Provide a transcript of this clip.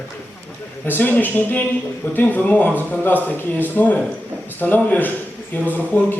На сьогоднішній день по тим вимогам законодавства, які існує, встановлюєш і розрахунки.